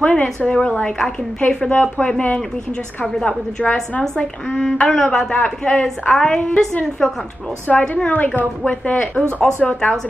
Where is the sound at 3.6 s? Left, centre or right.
Centre.